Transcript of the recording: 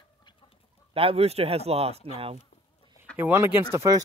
That rooster has lost now. He won against the first.